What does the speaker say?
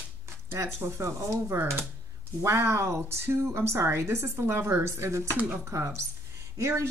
That's what fell over. Wow, two, I'm sorry, this is the Lovers and the Two of Cups. Aries,